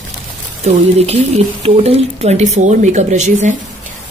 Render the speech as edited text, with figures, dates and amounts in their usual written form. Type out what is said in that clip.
तो ये देखिए, ये total 24 makeup brushes हैं।